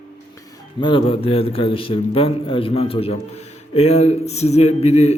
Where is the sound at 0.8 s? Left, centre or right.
Left.